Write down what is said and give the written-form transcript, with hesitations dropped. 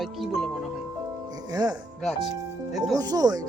কি বলে মনে হয়? হ্যাঁ, গাছ, তাই তো? অবশ্যই।